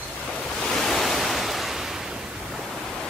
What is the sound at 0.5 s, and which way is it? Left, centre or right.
Waves, centre.